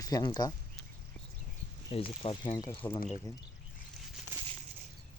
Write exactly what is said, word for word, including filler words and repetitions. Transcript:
পারফিয়াঙ্কা, এই যে পারফিয়াঙ্কার ফলন দেখেন।